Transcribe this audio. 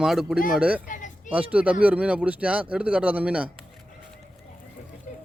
மாடு புடி மாடு. ஃபஸ்ட்டு தம்பி ஒரு மீனை பிடிச்சிட்டான். எடுத்து காட்டுறான் அந்த மீனை.